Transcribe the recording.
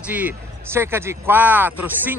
De cerca de 4, 5